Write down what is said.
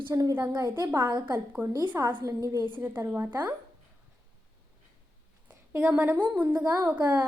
చూపించిన విధంగా అయితే బాగా కలుపుకోండి. సాసులన్నీ వేసిన తర్వాత ఇక మనము ముందుగా ఒక